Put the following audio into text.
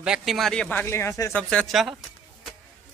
Back team आ रही है, भाग ले यहाँ से सबसे अच्छा।